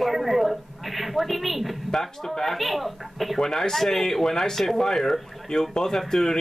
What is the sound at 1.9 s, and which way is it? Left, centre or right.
A man's voice, centre.